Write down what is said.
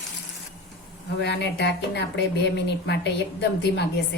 હવે આને ઢાંકીને આપણે 2 મિનિટ માટે એકદમ ધીમા ગેસે.